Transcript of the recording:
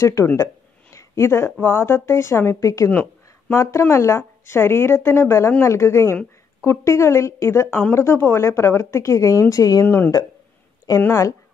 ട്ടുണ്ട്. ഇത് വാതത്തെ ശമിപ്പിക്കുന്നു. മാത്രമല്ല ശരീരത്തിന് ബലം നൽകുകയും കുട്ടികളിൽ ഇത് അമൃത് പോലെ പ്രവർത്തിക്കുകയും ചെയ്യുന്നുണ്ട്. എന്നാൽ.